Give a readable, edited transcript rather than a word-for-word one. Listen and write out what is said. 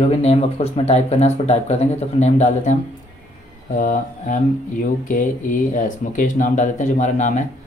जो भी नेम आपको उसमें टाइप करना है उसको टाइप कर देंगे। तो फिर नेम डाल देते हैं हम MUKES, Mukesh नाम डाल देते हैं जो हमारा नाम है।